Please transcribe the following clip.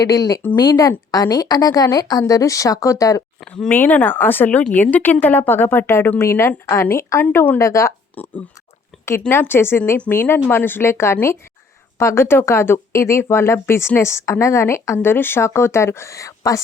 లేడీల్ని మీనన్ అని అనగానే అందరూ షాక్ అవుతారు. మీనన అసలు ఎందుకింతలా పగపట్టాడు మీనన్ అని అంటూ ఉండగా, కిడ్నాప్ చేసింది మీనన్ మనుషులే కానీ పగతో కాదు, ఇది వాళ్ళ బిజినెస్ అనగానే అందరూ షాక్ అవుతారు.